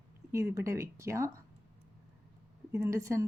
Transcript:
ഇതിവിടെ വെക്കുക. ഇതിന്റെ സെൻറ്റർ.